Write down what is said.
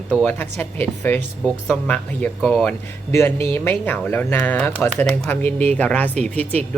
ตัวทักแชทเพจ Facebook ส้มมะพยากรณ์เดือนนี้ไม่เหงาแล้วนะ ขอแสดงความยินดีกับราศีพิจิก